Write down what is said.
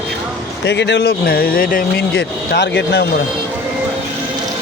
এই গেটের লোক নেই, এটা main gate, target নাই আমরা।